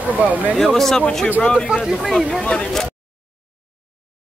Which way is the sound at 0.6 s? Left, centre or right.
Centre.